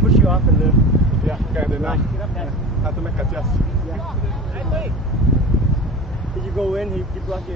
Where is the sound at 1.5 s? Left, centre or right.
Right.